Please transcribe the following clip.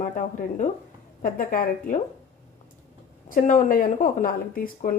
ఒక 2 పెద్ద క్యారెట్లు, చిన్న ఉన్నాయి అనుకో ఒక 4 తీసుకోండి.